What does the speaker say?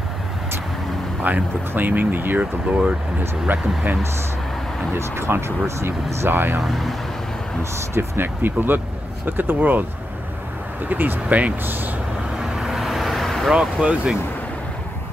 I am proclaiming the year of the Lord and his recompense and his controversy with Zion. You stiff-necked people. Look at the world. Look at these banks. They're all closing.